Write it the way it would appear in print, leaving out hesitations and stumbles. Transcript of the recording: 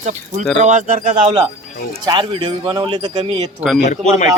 फुल प्रवास जर का धावला, चार व्हिडिओ मी बनवले तर कमी येत. कमी. भरपूर माहिती.